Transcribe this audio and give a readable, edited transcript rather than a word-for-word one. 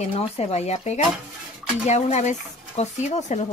Que no se vaya a pegar. Y ya una vez cocido se los